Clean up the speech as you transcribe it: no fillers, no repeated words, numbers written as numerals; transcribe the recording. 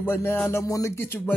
Right now, and I wanna get you right.